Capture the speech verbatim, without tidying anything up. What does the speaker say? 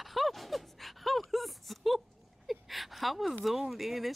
I was, I was zoomed, I was zoomed in.